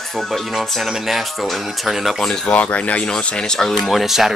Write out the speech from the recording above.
But you know what I'm saying? I'm in Nashville and we turning up on this vlog right now. You know what I'm saying? It's early morning Saturday.